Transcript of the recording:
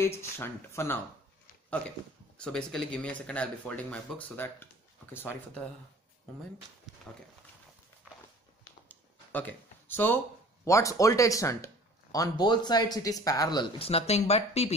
Shunt for now. Okay, so basically give me a second, I'll be folding my book so that, okay, sorry for the moment. Okay, so what's voltage shunt? On both sides it is parallel. It's nothing but PP.